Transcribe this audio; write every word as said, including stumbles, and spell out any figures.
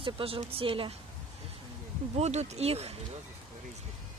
Пожелтели. Будут их.